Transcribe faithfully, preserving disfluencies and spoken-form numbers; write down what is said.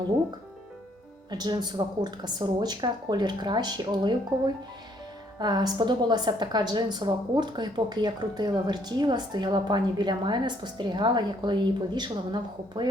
Лук, джинсова куртка, сорочка, колір кращий, оливковий. Сподобалася така джинсова куртка, і поки я крутила, вертіла, стояла пані біля мене, спостерігала, я коли її повішала, вона вхопила.